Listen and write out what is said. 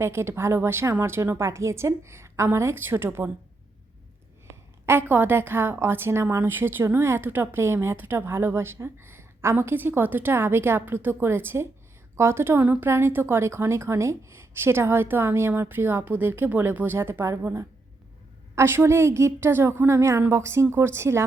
Packet ভালোবাসা আমার জন্য পাঠিয়েছেন আমার এক ছোট বোন। এক অদেখা অচেনা মানুষের জন্য এতটা প্রেম, এতটা ভালোবাসা আমাকে যে কতটা আবেগে আপ্লুত করেছে, কতটা অনুপ্রাণিত করে ক্ষণে ক্ষণে, সেটা হয়তো আমি আমার প্রিয় আপুদেরকে বলে বোঝাতে পারবো না। আসলে এই গিফটটা যখন আমি আনবক্সিং করছিলাম।